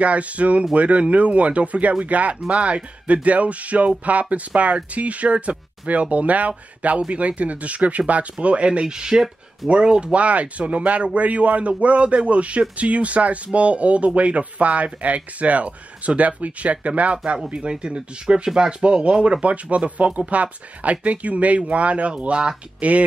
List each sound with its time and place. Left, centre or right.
0.0 s a man's voice: right
2.5 s a man's voice: right
8.8 s speech: right
10.1 s a man's voice: right
17.6 s speech: right
19.4 s a man's voice: right
22.8 s speech: right